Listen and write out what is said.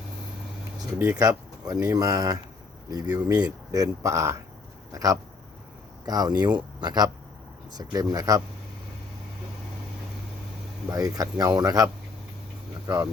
สวัสดีครับ วันนี้มารีวิวมีดเดินป่านะครับ 9 นิ้วนะครับ สเกลมนะครับ ใบขัดเงานะครับ แล้วก็